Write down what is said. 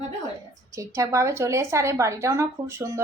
হয়ে গেছে, ঠিকঠাকভাবে চলে এসেছে। আর এই বাড়িটাও না খুব সুন্দর।